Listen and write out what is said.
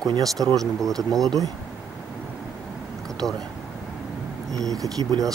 Какой неосторожный был этот молодой, который, и какие были.